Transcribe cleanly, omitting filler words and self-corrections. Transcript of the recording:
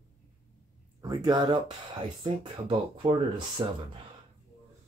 We got up, I think, about 6:45.